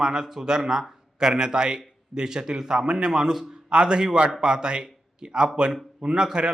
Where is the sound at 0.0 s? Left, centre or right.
Centre.